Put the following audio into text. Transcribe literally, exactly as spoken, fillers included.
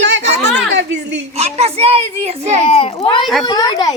বিজলি। একটা সেই দিয়েছে। ওই ওই ওইটাই।